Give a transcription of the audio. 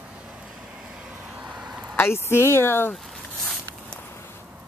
I see you.